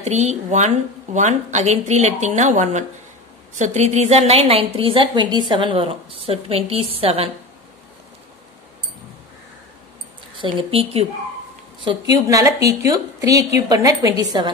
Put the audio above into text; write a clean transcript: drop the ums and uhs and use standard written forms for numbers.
3 1 1, again 3 எடுத்தீங்கன்னா 1 1. So 3 3 are 9, 9 3 are 27 வரும். So 27. So இங்கே p cube. So கியூப்னால p cube, 3 cube பண்ண 27.